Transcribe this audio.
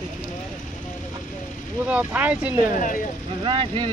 वो तो ଥାଇ ଥିଲେ।